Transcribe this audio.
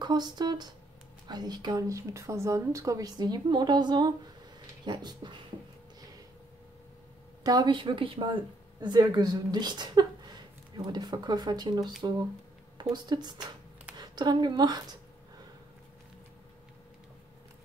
Kostet. Weiß ich gar nicht, mit Versand, glaube ich 7 oder so. Ja, da habe ich wirklich mal sehr gesündigt. Ja, der Verkäufer hat hier noch so Post-its dran gemacht.